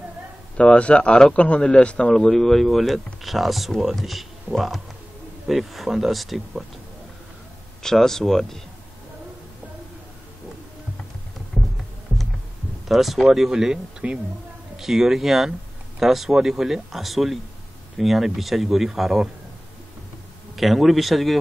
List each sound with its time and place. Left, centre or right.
0.6 s speech: centre
2.1 s speech: centre
7.8 s speech: centre
12.8 s speech: centre
20.5 s speech: centre